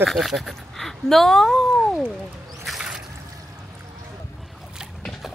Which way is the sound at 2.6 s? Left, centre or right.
Centre.